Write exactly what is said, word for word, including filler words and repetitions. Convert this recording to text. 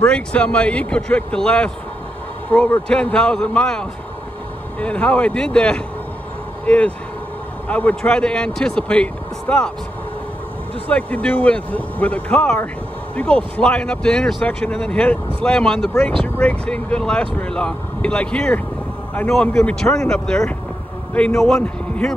Brakes on my Ecotric to last for over ten thousand miles. And how I did that is I would try to anticipate stops, just like you do with, with a car. If you go flying up the intersection and then hit it, slam on the brakes, your brakes ain't gonna last very long. Like here, I know I'm gonna be turning up there. Ain't no one here.